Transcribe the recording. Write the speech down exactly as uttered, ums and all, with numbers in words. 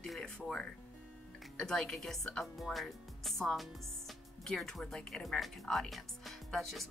Do it for, like, I guess a more songs geared toward like an American audience. That's just